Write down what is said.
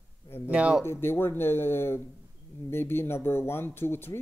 And now they were maybe number 1, 2, 3.